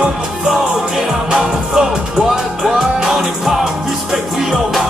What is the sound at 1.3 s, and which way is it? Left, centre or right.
Music, centre.